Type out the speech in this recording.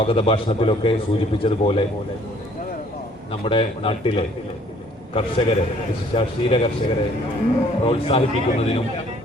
സ്വാഗത ഭാഷണത്തിലൊക്കെ സൂചിപ്പിച്ചതുപോലെ നമ്മുടെ നാട്ടിലെ കർഷകരെ, വിശിഷ്യ ക്ഷീര കർഷകരെ പ്രോത്സാഹിപ്പിക്കുന്നതിനും.